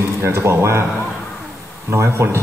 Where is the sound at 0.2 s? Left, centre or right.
Right.